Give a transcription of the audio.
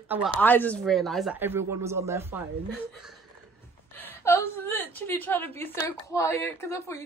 And well, I just realised that everyone was on their phones. I was literally trying to be so quiet because I thought you.